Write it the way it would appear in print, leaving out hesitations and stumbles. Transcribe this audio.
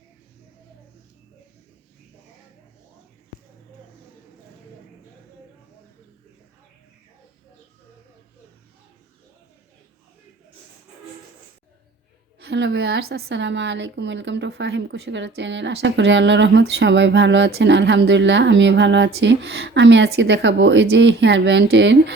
Hello viewers, আসসালামু আলাইকুম। Welcome to Fahim Kushikara channel. আশা করি আল্লাহর রহমত সবাই ভালো আছেন। আলহামদুলিল্লাহ, আমিও ভালো আছি। আমি আজকে দেখাবো এই যে হেয়ার ব্যান্ডের।